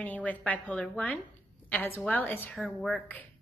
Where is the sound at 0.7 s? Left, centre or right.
Left.